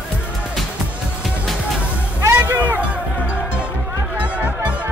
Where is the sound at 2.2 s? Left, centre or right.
Right.